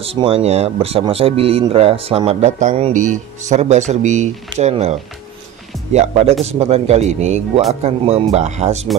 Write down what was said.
Semuanya, bersama saya Billy Indra. Selamat datang di Serba Serbi Channel. Ya, pada kesempatan kali ini gue akan membahas